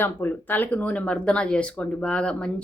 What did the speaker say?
Example, తలకి నూనె మర్దన చేసుకోండి బాగా మంచి.